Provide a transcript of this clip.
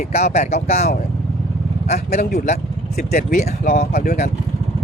9899อ่ะ ไม่ต้องหยุดละ17 วิรอความด้วยกัน